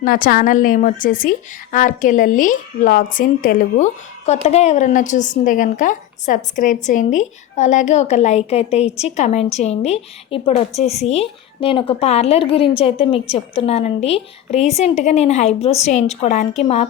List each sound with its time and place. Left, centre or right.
0.0 s a woman's voice: left